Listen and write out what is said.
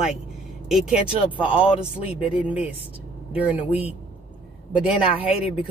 Like, it catch up for all the sleep that it missed during the week. But then I hate it because